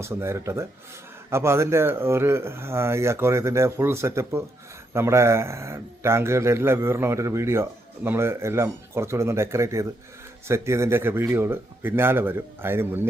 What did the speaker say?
നേരിട്ടത്. അപ്പോൾ അതിന്റെ ഒരു ഈ അക്വേറിയത്തിന്റെ ഫുൾ സെറ്റപ്പ്, നമ്മുടെ ടാങ്കുകളുടെ എല്ലാ വിവരണമായിട്ടൊരു വീഡിയോ നമ്മൾ എല്ലാം കുറച്ചുകൂടി ഒന്ന് ഡെക്കറേറ്റ് ചെയ്ത് സെറ്റ് ചെയ്തതിന്റെയൊക്കെ വീഡിയോകൾ പിന്നാലെ വരും. അതിന് മുന്നേ.